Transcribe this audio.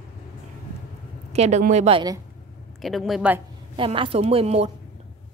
Kẹp được 17 này. Kẹp được 17. Đây là mã số 11.